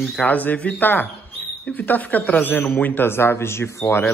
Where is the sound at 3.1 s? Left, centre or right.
Left.